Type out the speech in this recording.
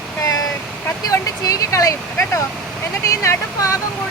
കത്തി കൊണ്ട് ചീകി കളയും കേട്ടോ. എന്നിട്ട് ഈ നടുഭാഗം കൂടെ.